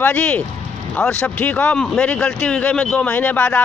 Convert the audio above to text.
बाबा जी और सब ठीक हो? मेरी गलती हुई गई, मैं 2 महीने बाद।